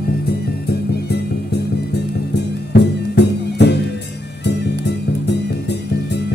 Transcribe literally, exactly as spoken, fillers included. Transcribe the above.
(no speech)